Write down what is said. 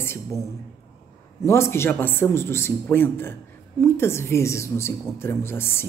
Bom. Nós que já passamos dos 50, muitas vezes nos encontramos assim.